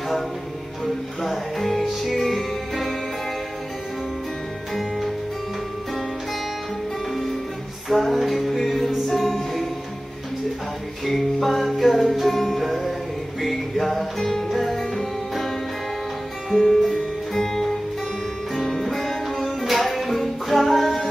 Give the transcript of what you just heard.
คำว่าใกล้ชิด สาแค่เพื่อนสนิท เธออาจไม่คิดมากเกินจนเลยไปอย่างนั้น เหมือนว่าในบางครั้ง